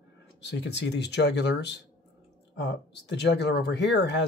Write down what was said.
So you can see these jugulars. The jugular over here has